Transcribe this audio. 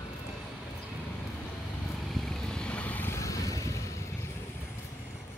(no speech)